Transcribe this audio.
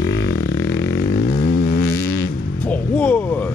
Oh, ouais.